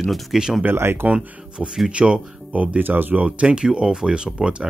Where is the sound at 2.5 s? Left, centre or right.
Right.